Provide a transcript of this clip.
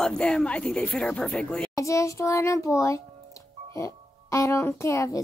Love them. I think they fit her perfectly. I just want a boy. I don't care if